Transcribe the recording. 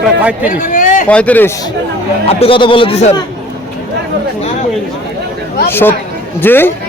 35। আপনি কত বলে দিচ্ছেন? জি।